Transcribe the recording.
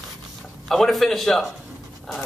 I want to finish up.